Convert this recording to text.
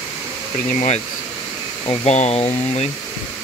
Принимать ванны.